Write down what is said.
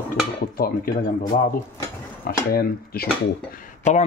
لكم الطقم كده جنب بعضه عشان تشوفوه. طبعا.